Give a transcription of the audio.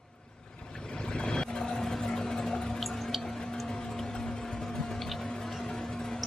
(no speech)